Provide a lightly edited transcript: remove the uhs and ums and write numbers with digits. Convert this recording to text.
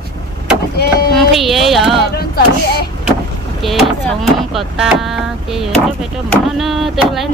Thì ấy giờ chị sống có ta chị giờ cho phải cho nó tự lấy.